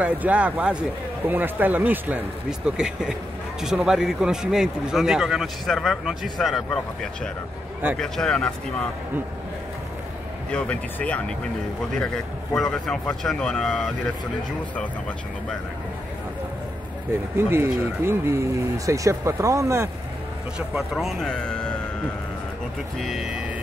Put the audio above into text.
È già quasi come una stella Michelin, visto che ci sono vari riconoscimenti. Bisogna... Non dico che non ci serve, però fa piacere. Fa piacere, è una stima. Io ho 26 anni, quindi vuol dire che quello che stiamo facendo è nella direzione giusta, lo stiamo facendo bene. Bene, quindi sei chef patron? Sono chef patron con tutti.